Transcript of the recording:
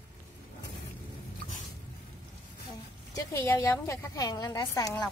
Trước khi giao giống cho khách hàng, Lan đã sàng lọc.